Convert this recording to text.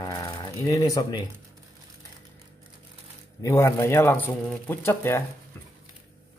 Nah, ini nih sob nih. Ini warnanya langsung pucat ya.